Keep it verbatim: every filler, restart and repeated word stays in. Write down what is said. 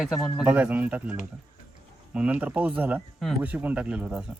म्हणून बघितलं. बघायचं म्हणून टाकलेलं होतं. मग नंतर पाऊस झाला, हम्म. उगाच शिपून टाकलेलं होतं असं.